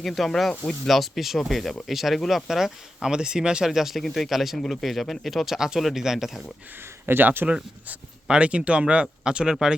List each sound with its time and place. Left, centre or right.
0.0 s speech: centre
7.0 s speech: right
7.4 s speech: centre